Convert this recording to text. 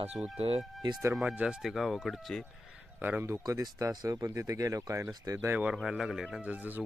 असं होतं. हीच तर मज्जा असते गावाकडची, कारण धुकं दिसतं असं, पण तिथे गेल्यावर काय नसतंय. दैवार व्हायला लागले ना, जसं जसं.